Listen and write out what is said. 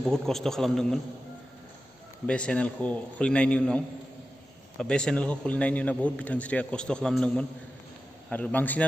बहुत खस्थ' खालामदोंमोन बे चेनेलखौ खुलिनायनि उनाव। बे चेनेलखौ खुलिनायनि उनाव बहुत बिथांस्रिया खस्थ' खालामदोंमोन आरो बांसिनानो।